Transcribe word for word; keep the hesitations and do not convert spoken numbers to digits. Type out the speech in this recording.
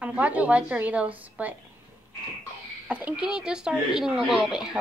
I'm glad you like Doritos, but I think you need to start eating a little bit healthier.